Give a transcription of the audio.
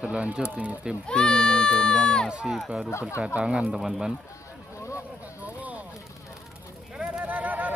Berlanjut ini tim-tim Jombang masih baru berdatangan teman-teman.